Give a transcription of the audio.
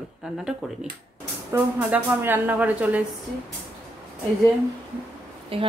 রান্নাটা করে নিই। তো দেখো আমি রান্নাঘরে চলে এসেছি। এই যে এখানে।